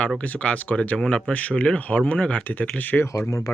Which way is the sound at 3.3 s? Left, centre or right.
Left.